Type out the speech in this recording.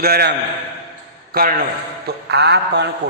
ઉદરમ કર્ણો. તો આ પણ.